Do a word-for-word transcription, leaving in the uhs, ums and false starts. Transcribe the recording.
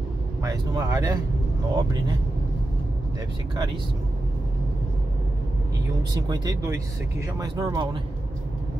Mas numa área nobre, né? Deve ser caríssimo. E um de cinquenta e dois. Esse aqui já é mais normal, né?